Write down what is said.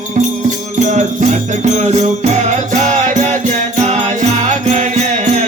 સતગુરુ પધાર્યા જેના આંગણે.